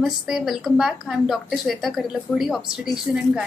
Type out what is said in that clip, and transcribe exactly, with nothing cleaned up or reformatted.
Namaste, welcome back. I'm Doctor Shweta Karlapudi, obstetrician and